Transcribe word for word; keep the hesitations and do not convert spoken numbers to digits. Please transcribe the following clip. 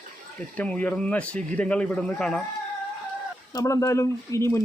ഏറ്റവും ഉയർന്ന ശിഖരങ്ങൾ ഇവിടെ നിന്ന് കാണാം. നമ്മളെന്തായാലും ഇനി മുന്നോട്ട്.